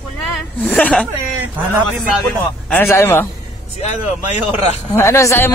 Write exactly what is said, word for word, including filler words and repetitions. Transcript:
Hanapin mo Ano sabi mo? Ano sabi mo? Si ano, Mayora. Ano sabi mo?